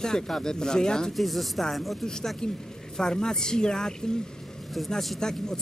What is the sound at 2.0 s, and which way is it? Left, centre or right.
Speech, centre.